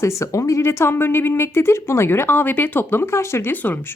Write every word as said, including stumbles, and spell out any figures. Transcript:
Sayısı on bir ile tam bölünebilmektedir. Buna göre A ve B toplamı kaçtır diye sorulmuş.